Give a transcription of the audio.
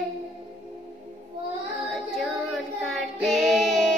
ফজর কাটে।